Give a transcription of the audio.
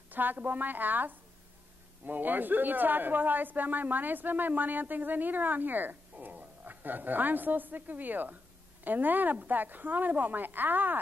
Talk about my ass. Well, why shouldn't I? You talk about how I spend my money. I spend my money on things I need around here. I'm so sick of you. And then that comment about my ass.